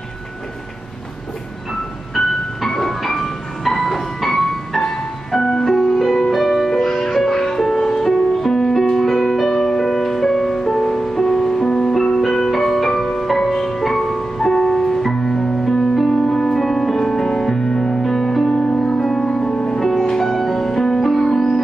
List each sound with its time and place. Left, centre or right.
2.1 s music: centre
11.6 s music: left
12.4 s music: centre
15.1 s music: left
15.6 s music: centre
18.0 s music: centre
18.5 s music: left
18.9 s music: centre
19.2 s music: left
20.0 s music: centre